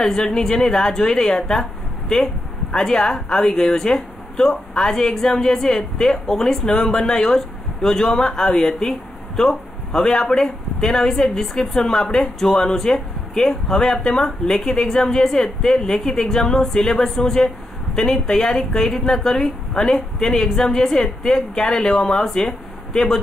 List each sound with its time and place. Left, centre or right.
0.0 s speech: centre